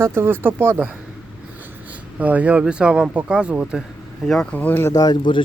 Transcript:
10 листопада. Я обіцяв вам показувати, як виглядають бурячки.